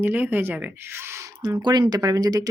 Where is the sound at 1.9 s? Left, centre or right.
Right.